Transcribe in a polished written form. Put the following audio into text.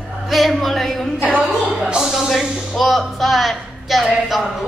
Við erum á Laugum, árgangurinn, og það er geðveikt gaman.